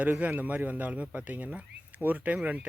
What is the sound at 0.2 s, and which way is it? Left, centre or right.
Speech, right.